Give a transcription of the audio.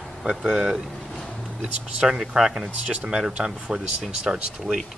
But it's starting to crack, and it's just a matter of time before this thing starts to leak.